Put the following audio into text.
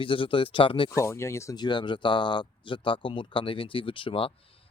Widzę, że to jest czarny koń. Ja nie sądziłem, że ta komórka najwięcej wytrzyma.